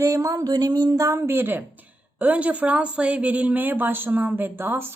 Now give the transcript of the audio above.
Süleyman döneminden beri önce Fransa'ya verilmeye başlanan ve daha